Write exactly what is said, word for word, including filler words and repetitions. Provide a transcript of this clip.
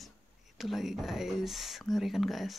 Itu lagi, guys, ngeri kan, guys?